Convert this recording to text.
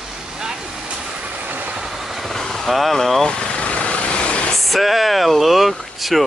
Ah, não. Cê é louco, tio.